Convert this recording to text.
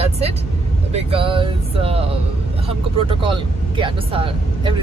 That's it, because हमको protocol के अनुसार।